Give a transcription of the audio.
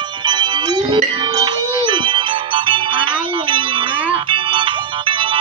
Ayeuna.